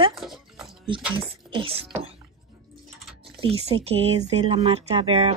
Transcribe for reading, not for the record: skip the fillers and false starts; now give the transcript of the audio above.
¿Y qué es esto? Dice que es de la marca Vera.